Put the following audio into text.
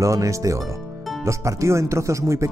De oro. Los partió en trozos muy pequeños.